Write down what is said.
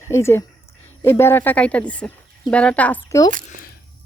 এই যে এই বেড়াটা কাইটা দিছে, বেড়াটা আজকেও।